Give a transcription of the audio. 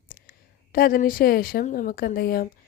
എന്നിട്ട് അതിന് ശേഷം നമുക്ക് എന്ത് ചെയ്യാം?